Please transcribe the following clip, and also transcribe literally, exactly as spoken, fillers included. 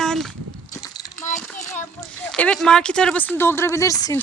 Market arabası. Evet, market arabasını doldurabilirsin.